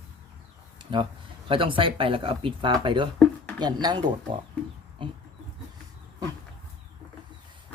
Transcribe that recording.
เนาะ ค่อยต้องใส่ไปแล้วก็เอาปิดฝาไปเด้อ ย่านนางโดดออก